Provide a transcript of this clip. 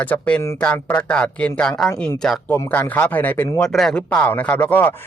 จะเป็นการประกาศเกณฑ์กลางอ้างอิงจากกรมการค้าภายในเป็นงวดแรกหรือเปล่านะครับ แล้วก็